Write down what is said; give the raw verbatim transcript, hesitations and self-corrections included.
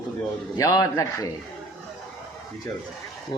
द्यावं लागते. विचार.